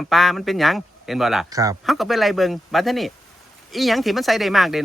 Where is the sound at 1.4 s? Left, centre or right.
Centre.